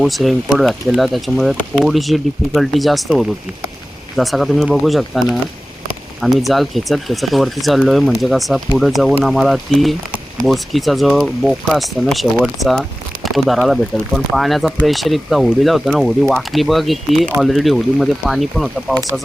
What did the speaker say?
पाऊस, रेनकोट घातलेला, त्याच्यामुळे थोडीशी डिफिकल्टी जास्त होत होती. जसा का तुम्ही बघू शकता ना, आम्ही जाल खेचत खेचत वरती चाललो आहे. म्हणजे कसा पुढे जाऊन आम्हाला ती बोचकीचा जो बोका असतो ना शेवटचा, तो धरायला भेटेल. पण पाण्याचा प्रेशर इतका होडीला होता ना, होडी वाकली बघा किती. ऑलरेडी होडीमध्ये पाणी पण होतं पावसाचं.